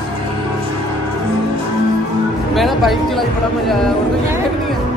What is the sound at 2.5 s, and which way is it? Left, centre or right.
Music, centre.